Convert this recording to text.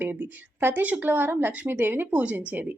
ప్రతి శుక్రవారం లక్ష్మీదేవిని పూజించేది.